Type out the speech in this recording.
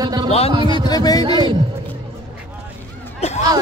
1 minute remaining.